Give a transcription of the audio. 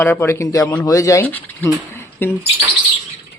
করার পরে কিন্তু এমন হয়ে যায়।